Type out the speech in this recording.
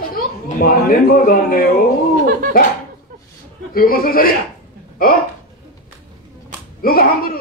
맞는 것 같네요. 자, 그거 무슨 소리야? 어? 누가 함부로.